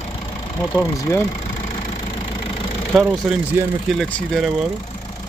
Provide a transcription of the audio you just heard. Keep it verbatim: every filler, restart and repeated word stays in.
موتور مزيان، carrosserie مزيان، ما كاين لا كسيده لا والو.